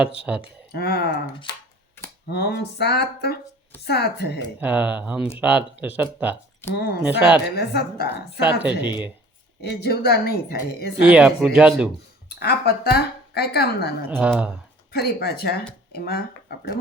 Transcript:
સાથ. હા, હમ સાત સાથ હૈ. હા, હમ સાત એટલે સત્તા. ને સાત સાત એટલે સત્તા, સાથ હૈ. સાથે છીએ. એ જુદા નહીં થાય, એ સાથે જ એ આપણું રહેશે. જાદુ. આ પત્તા કાંઈ કામના નથી. હા. ફરી પાછા એમાં આપણે.